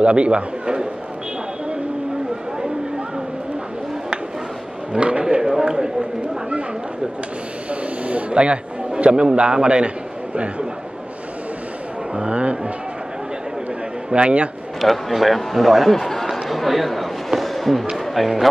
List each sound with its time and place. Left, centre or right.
0.0 s speech: right
4.9 s speech: right
5.3 s a sound: centre
5.7 s speech: right
8.3 s a man's voice: right
12.2 s speech: right
14.1 s speech: right
14.8 s a man's voice: centre
15.9 s a man's voice: centre
16.3 s a sound: centre
17.4 s fireworks: centre
17.9 s speech: centre